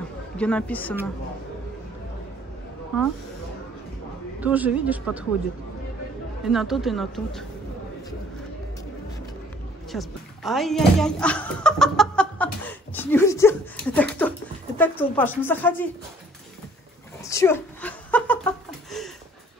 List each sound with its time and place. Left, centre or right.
0.4 s speech: centre
2.9 s speech: centre
4.4 s speech: centre
6.5 s speech: centre
9.9 s speech: centre
17.2 s a sound: centre